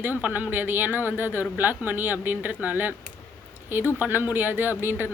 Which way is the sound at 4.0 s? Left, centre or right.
Right.